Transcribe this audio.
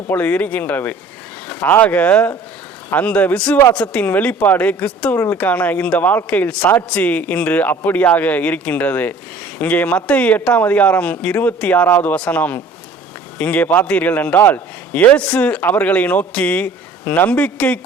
இப்பொழுது இருக்கின்றது. ஆக அந்த விசுவாசத்தின் வெளிப்பாடு கிறிஸ்தவர்களுக்கான இந்த வாழ்க்கையில் சாட்சி இன்று அப்படியாக இருக்கின்றது. இங்கே மத்தேயு 8ஆம் அதிகாரம் 26வது வசனம் இங்கே பார்த்தீர்கள் என்றால், இயேசு அவர்களை நோக்கி, நம்பிக்கை.